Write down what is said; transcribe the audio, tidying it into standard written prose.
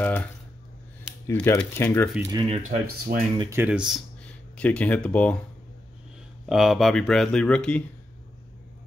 He's got a Ken Griffey Jr. type swing. The kid can hit the ball. Bobby Bradley rookie.